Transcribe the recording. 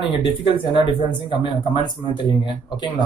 நீங்கள் டிஃபிகல்ட்ஸ் என்ன டிஃபரன்ஸும் கமெண்ட்ஸ் தெரியுங்க. ஓகேங்களா?